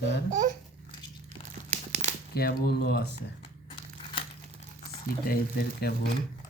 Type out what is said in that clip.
কেবলও আছে, সি টাইপের কেবল।